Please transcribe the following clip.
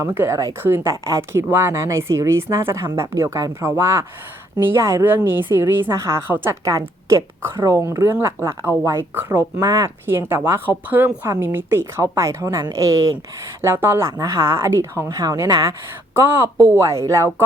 มันเกิดอะไรขึ้น แต่แอดคิดว่านะในซีรีส์น่าจะทำแบบเดียวกัน เพราะว่า นิยายเรื่องนี้ซีรีส์นะคะ เขาจัดการเก็บโครงเรื่องหลักๆ เอาไว้ครบมาก เพียงแต่ว่าเขาเพิ่มความมีมิติเข้าไปเท่านั้นเอง แล้วตอนหลังนะคะ อดีตฮองเฮาเนี่ยนะ ก็ป่วยแล้วก็